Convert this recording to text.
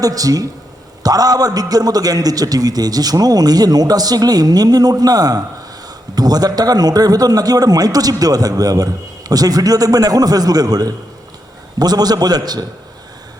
দেখছি তারা আবার বিজ্ঞের মতো জ্ঞান দিচ্ছে টিভিতে যে শুনুন, এই যে নোট আসছে এগুলো এমনি এমনি নোট না, 2000 টাকার নোটের ভেতর নাকি ওটা মাইক্রোচিপ দেওয়া থাকবে। আবার সেই ভিডিও দেখবেন এখনও ফেসবুকে ঘুরে বসে বসে বোঝাচ্ছে।